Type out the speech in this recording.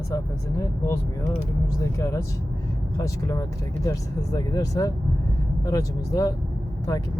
Mesafesini bozmuyor. Önümüzdeki araç kaç kilometre giderse, hızla giderse aracımız da takip.